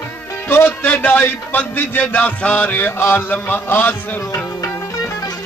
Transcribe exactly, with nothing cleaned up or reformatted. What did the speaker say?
तो तेॾा ई पंध जेॾा सारे आलम आसरो।